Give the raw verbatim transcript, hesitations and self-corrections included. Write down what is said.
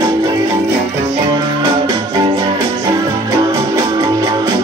(no speech)